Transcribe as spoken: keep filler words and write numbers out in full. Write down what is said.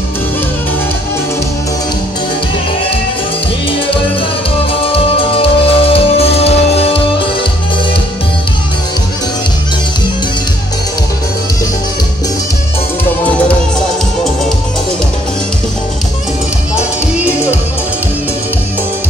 Y llegó el sabor. Poquito monitoreo el sax, por favor. Tantito. Tantito.